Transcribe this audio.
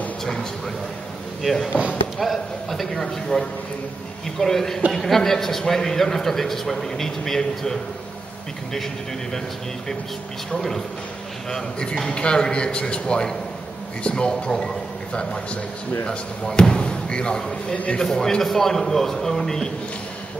Tends to be. Yeah, I think you're absolutely right. You can have the excess weight, you don't have to have the excess weight, but you need to be able to be conditioned to do the events, and you need to be able to be strong enough. If you can carry the excess weight, it's not a problem, if that makes sense. Yeah. That's the one, you know. In the final at Worlds, only